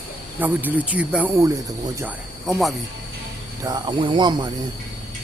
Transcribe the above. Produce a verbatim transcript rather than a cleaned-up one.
နောက်ပြီးဒီလိုကြွေပန်းအိုးလည်းသဘောကျတယ်။ကောင်းပါပြီ။ဒါအဝင်ဝမှာနေ။